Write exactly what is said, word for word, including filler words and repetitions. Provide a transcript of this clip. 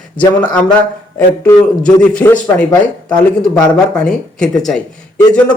যেমন আমরা একটু যদি ফ্রেশ পানি পাই, তাহলে কিন্তু বারবার পানি খেতে চাই। এজন্য।